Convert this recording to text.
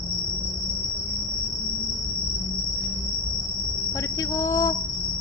허리 펴고.